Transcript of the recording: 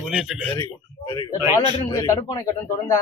Very good, very good. பாலாற்றின் தடுப்பணை கட்டணம் தொடர்ந்து.